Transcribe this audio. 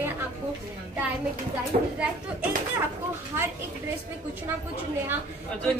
आपको टाई में डिजाइन मिल रहा है। तो ऐसे आपको हर एक ड्रेस में कुछ ना कुछ नया।